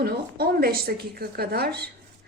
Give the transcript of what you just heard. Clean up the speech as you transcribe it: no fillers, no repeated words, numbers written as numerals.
Bunu 15 dakika kadar